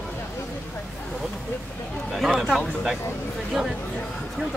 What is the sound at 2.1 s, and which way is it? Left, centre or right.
Speech, centre.